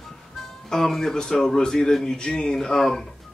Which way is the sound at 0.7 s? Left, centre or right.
Centre.